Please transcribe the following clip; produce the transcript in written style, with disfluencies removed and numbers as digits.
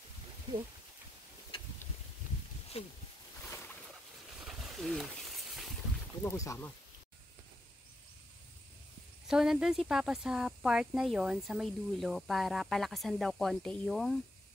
Huwag mo ako isama. So, nandun si Papa sa part na yon sa may dulo para palakasan daw konti yung